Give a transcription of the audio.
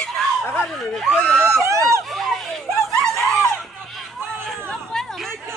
Agárrenle del cuello al otro.